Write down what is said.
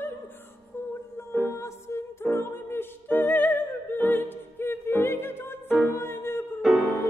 O lass im Traume mich sterbend, gewieget an seine Brust.